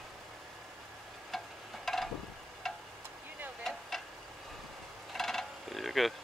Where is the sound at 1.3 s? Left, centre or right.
Centre.